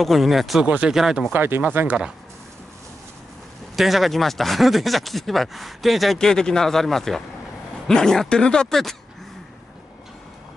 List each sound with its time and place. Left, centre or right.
0.0 s speech: centre
0.7 s speech: centre
1.3 s speech: right
3.7 s speech: centre